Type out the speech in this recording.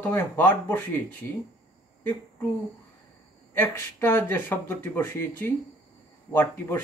প্রথমে হোয়াট বসিয়েছি, একটু এক্সট্রা যে শব্দটি বসিয়েছি, ওয়ার্ডটি।